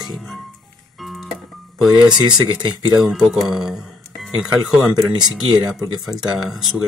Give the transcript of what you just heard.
He-Man. Podría decirse que está inspirado un poco en Hulk Hogan, pero ni siquiera, porque falta su